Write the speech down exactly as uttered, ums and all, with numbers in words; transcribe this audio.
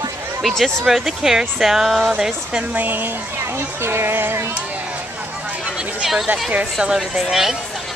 We just rode the carousel. There's Finley and Kieran. We just rode that carousel over there.